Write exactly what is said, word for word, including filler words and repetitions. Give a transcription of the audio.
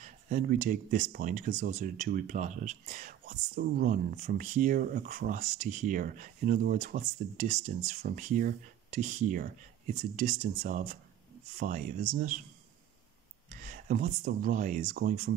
And we take this point, because those are the two we plotted. What's the run from here across to here? In other words, what's the distance from here to here? It's a distance of five, isn't it? And what's the rise going from